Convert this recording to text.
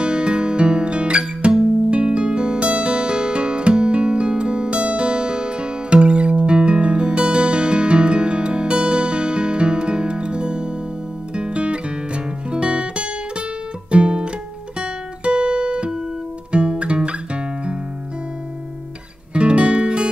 (no speech)